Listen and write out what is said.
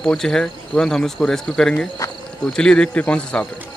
पहुंचे हैं, तुरंत हम इसको रेस्क्यू करेंगे। तो चलिए देखते हैं कौन सा सांप है।